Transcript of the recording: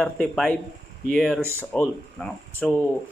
35 years old, no? So,